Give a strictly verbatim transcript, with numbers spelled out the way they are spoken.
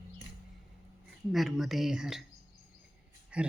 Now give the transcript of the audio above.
नर्मदे हर. हर.